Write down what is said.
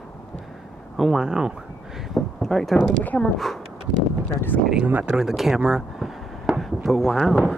Oh wow. All right, time to throw the camera. No, just kidding, I'm not throwing the camera. But wow.